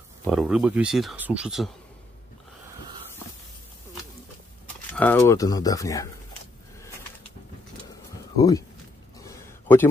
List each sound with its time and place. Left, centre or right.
0.2 s speech: centre
4.9 s speech: centre
8.4 s speech: centre
9.2 s a sound: centre